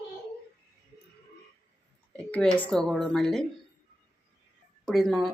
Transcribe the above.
ఎక్కువ వేసుకోకూడదు మళ్ళీ. ఇప్పుడు ఇది.